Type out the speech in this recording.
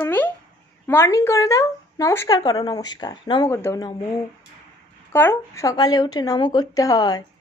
তুমি মর্নিং করে দাও, নমস্কার করো, নমস্কার, নমো করে দাও, নমো করো। সকালে উঠে নমো করতে হয়।